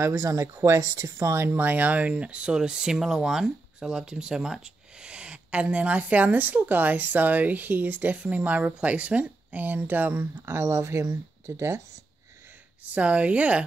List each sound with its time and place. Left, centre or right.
0.0 s speech: right
0.7 s speech: right
1.3 s speech: right
12.8 s speech: right